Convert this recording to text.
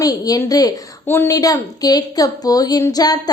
என்று உன்னிடம் கேட்கப் போகின்றார்.